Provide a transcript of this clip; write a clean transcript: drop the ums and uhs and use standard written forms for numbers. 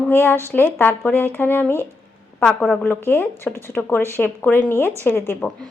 হয়ে আসলে তারপরে এখানে আমি পাকোড়াগুলোকে ছোট ছোট করে শেপ করে নিয়ে ছেড়ে দেব।